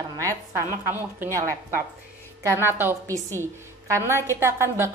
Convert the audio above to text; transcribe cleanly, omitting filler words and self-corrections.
Internet sama kamu harus punya laptop karena atau PC, karena kita akan bakal.